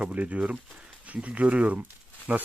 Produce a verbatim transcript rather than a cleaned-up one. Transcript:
Kabul ediyorum. Çünkü görüyorum nasıl.